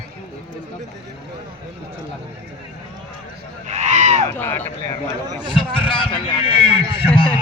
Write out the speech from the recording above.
17 minute.